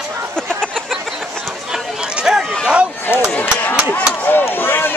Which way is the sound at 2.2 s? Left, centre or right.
Centre.